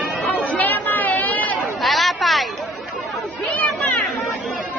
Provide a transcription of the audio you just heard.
Algema ele! Vai lá, pai! Algema!